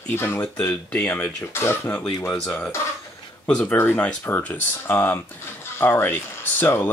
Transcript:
Even with the damage, it definitely was a very nice purchase. Alrighty, so